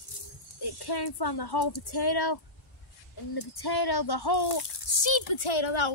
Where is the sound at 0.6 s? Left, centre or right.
Left.